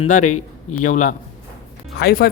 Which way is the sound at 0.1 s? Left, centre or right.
Left.